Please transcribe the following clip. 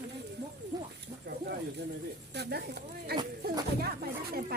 มกหัว กลับได้อยู่ใช่ไหมพี่ กลับได้ไอ้ถือขยะไปตั้งแต่ไป